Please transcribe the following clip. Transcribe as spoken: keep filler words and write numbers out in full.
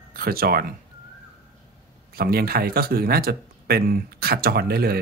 ขจร สำเนียงไทยก็คือน่าจะเป็นขจรได้เลย